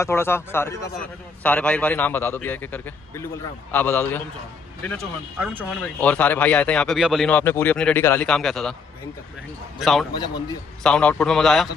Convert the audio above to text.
थोड़ा सा सारे भाई एक बार नाम बता दो भैया एक एक करके। बिल्लू बलराम। आप बता दो भैया। विनय चौहान, अरुण चौहान भाई। और सारे भाई आए थे यहाँ पे भैया। बलेनो आपने पूरी अपनी रेडी करा ली, काम कैसा था? साउंड आउटपुट में मजा आया?